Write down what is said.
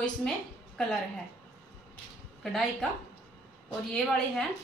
इसमें कलर है कढ़ाई का। और ये वाले हैं।